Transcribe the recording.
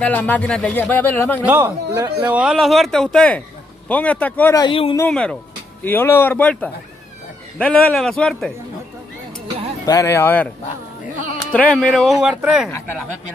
Las máquinas de allá. Vaya a ver las máquinas. No, le voy a dar la suerte a usted. Ponga esta cora ahí un número y yo le voy a dar vuelta. Dele, dele la suerte. Espere, a ver. Tres, mire, voy a jugar tres.